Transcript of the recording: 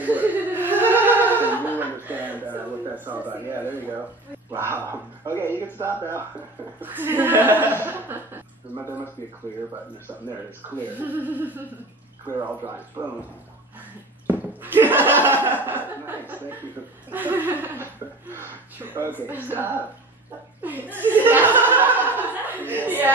Work. So you do understand what that's all about. Yeah, there you go. Wow. Okay, you can stop now. There must be a clear button or something. There it is. Clear. Clear all drawings. Boom. Nice, thank you. Okay, stop. Yeah.